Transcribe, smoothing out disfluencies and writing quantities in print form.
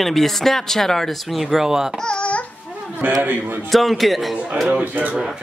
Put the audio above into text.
Gonna be a Snapchat artist when you grow up. Maddie, Dunk it.